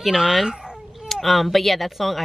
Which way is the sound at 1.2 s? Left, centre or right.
Centre.